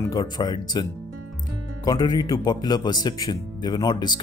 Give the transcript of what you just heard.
Gottfriedson. Contrary to popular perception, they were not discovered.